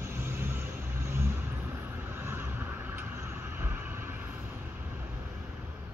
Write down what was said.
(no speech)